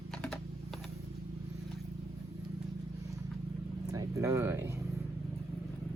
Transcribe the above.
ใส่ไปเลย